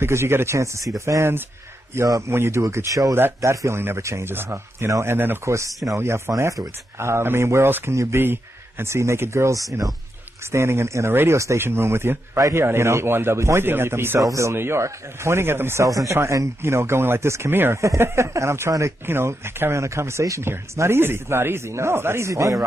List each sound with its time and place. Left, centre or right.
0.0 s speech: right
5.4 s speech: right
8.2 s speech: right
14.2 s speech: right
14.5 s speech: right
15.8 s speech: right
16.2 s speech: right
17.7 s speech: right
19.0 s speech: right